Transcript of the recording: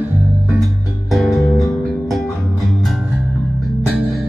(no speech)